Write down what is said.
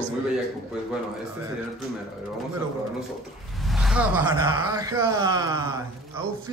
Muy bellaco. Pues bueno, este sería el primero. A ver, vamos a probar nosotros. ¡Ah, baraja!